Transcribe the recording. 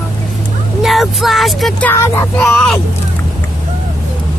No flash photography!